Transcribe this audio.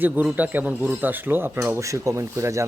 যে গরুটা কেমন গরুটা আসলো আপনারা অবশ্যই কমেন্ট করে জানাবেন।